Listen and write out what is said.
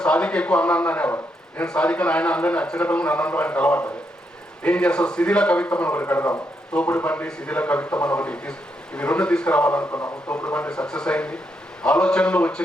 సాదికి ఎక్కువ అన్న అన్న అనేవారు. నేను సాదికని ఆయన అందరినీ చిన్నపిల్లలు అన్నంటే ఆయనకు అలవాటు. అది ఏం చేస్తాం, శిథిల కవిత్వం అని ఒకటి పెడదాము, తోపుడు బండి శిథిల కవిత్వం అని ఒకటి ఇవి రెండు తీసుకురావాలనుకున్నాము. తోపుడు బండి సక్సెస్ అయింది. ఆలోచనలు వచ్చి.